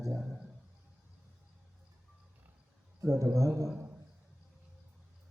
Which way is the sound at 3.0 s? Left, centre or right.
Right.